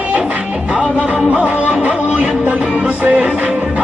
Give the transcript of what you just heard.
మాధవమ్మో అమ్మో ఎంత దురుసే.